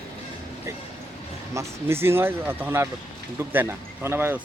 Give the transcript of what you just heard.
মাছ missing হয়, তখন আর ডুব দেয় না, তখন আবার।